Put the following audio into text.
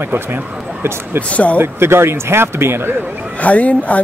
Books, man. It's the Guardians have to be in it. How do you?